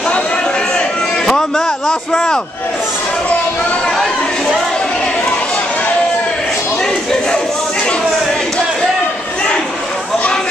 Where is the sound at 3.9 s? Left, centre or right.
Centre.